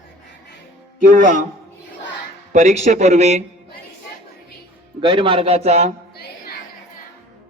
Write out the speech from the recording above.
किंवा परीक्षेपूर्वी गैरमार्गाचा.